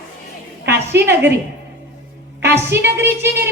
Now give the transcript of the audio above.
Kashi Nagari. Kashi नगरीची.